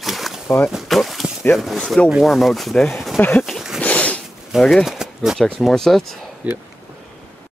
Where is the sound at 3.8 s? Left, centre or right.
Left.